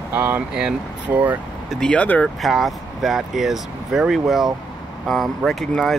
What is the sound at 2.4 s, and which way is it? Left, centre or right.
Speech, centre.